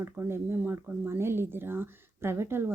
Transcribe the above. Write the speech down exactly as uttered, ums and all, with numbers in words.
ಮಾಡ್ಕೊಂಡು M A ಮಾಡ್ಕೊಂಡು ಮನೇಲಿದ್ದೀರಾ, ಪ್ರೈವೇಟಲ್ಲಿ.